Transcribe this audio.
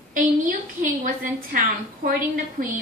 A new king was in town courting the queen.